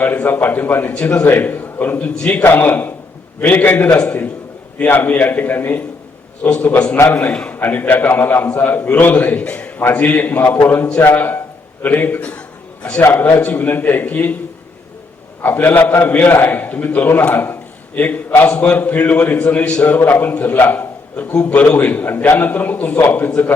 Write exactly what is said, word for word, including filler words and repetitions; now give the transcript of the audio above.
आघाडीचा पाठिंबा निश्चितच राहील, परंतु जी कामं बेकायदेशीर असतील ती आम्ही या ठिकाणी स्वस्थ बसणार नाही आणि त्या कामाला आमचा विरोध राहील. माझी महापौरांच्या कडे एक अशी आग्रहाची विनंती आहे की आपल्याला आता वेळ आहे, तुम्ही तरुण आहात, एक तासभर फील्डवर इचलकरंजी शहरभर आपण फिरला तर खूप बरं होईल आणि त्यानंतर मग तुमचं ऑफिसचं काम.